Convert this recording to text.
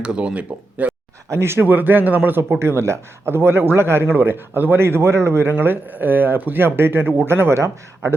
എനിക്ക് തോന്നിയിപ്പം. അനീഷിന് വെറുതെ അങ്ങ് നമ്മൾ സപ്പോർട്ട് ചെയ്യുന്നില്ല, അതുപോലെ ഉള്ള കാര്യങ്ങൾ പറയും. അതുപോലെ ഇതുപോലെയുള്ള വിവരങ്ങൾ പുതിയ അപ്ഡേറ്റായിട്ട് ഉടനെ വരാം.